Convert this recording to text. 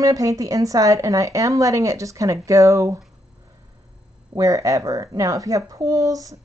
I'm going to paint the inside, and I am letting it just kind of go wherever. Now, if you have pools,